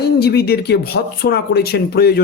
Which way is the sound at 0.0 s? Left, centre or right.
Left.